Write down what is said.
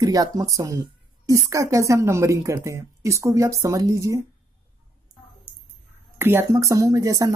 क्रियात्मक समूह, इसका कैसे हम नंबरिंग करते हैं इसको भी आप समझ लीजिए। क्रियात्मक समूह में जैसा